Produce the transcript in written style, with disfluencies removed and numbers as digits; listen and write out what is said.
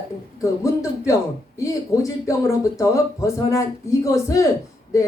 그 문둥병, 이 고질병으로부터 벗어난 이것을.